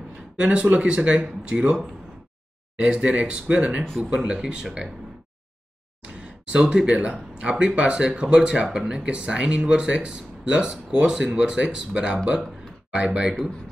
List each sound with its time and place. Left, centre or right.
0.4 s speech: right
2.8 s speech: centre
6.0 s speech: centre